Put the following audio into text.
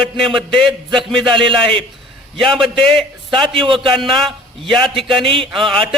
घटनेमध्ये जखमी झालेला आहे. यामध्ये 7 युवकांना या ठिकाणी अटक.